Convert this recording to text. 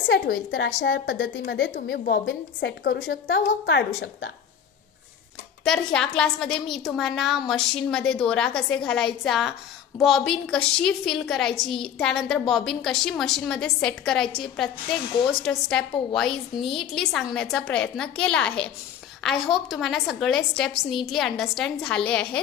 Set होईल. तर अशा पद्धतीमध्ये तुम्ही बॉबिन सेट करू शकता व काढू शकता. तर ह्या क्लासमध्ये मी तुम्हाला मशीनमध्ये दोरा कसे घालायचा, बॉबिन कशी फिल करायची, त्यानंतर बॉबिन कशी मशीनमध्ये सेट करायची, प्रत्येक गोष्ट step wise neatly सांगण्याचा प्रयत्न केला आहे. I hope तुम्हाला सगळे steps neatly understand झाले आहेत.